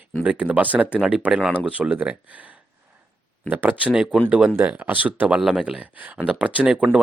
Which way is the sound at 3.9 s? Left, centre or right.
Centre.